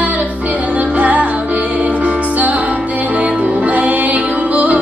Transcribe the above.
To feel about it. Something in the way you move.